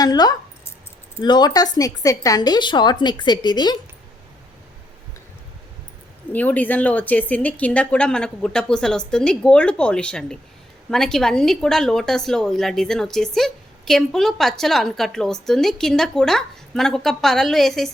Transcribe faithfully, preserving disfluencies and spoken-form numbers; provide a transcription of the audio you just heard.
లో lotus neck set అండి. Short neck set ఇది. న్యూ డిజైన్లో వచ్చేసింది. కింద కూడా మనకు గుట్ట పూసలు వస్తుంది. గోల్డ్ పాలిష్ అండి. మనకి ఇవన్నీ కూడా లోటస్లో ఇలా డిజైన్ వచ్చేసి కెంపులు, పచ్చలు అన్కట్లో వస్తుంది. కింద కూడా మనకు ఒక పరళ్ళు వేసేసి.